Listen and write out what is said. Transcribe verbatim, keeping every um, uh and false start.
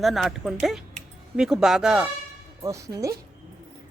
నాటుకుంటే మీకు బాగా వస్తుంది.